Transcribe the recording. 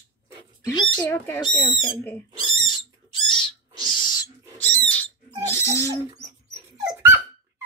Okay.